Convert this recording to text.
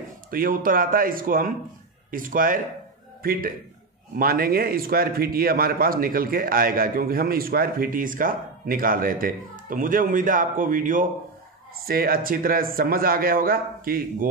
तो ये उत्तर आता है, इसको हम स्क्वायर फीट मानेंगे। स्क्वायर फीट ये हमारे पास निकल के आएगा क्योंकि हम स्क्वायर फीट ही इसका निकाल रहे थे। तो मुझे उम्मीद है आपको वीडियो से अच्छी तरह समझ आ गया होगा कि।